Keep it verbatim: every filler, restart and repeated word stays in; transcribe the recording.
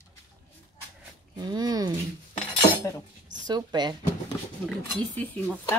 Mmm. Pero súper. Riquísimo está.